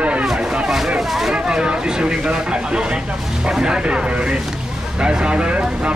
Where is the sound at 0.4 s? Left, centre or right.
Right.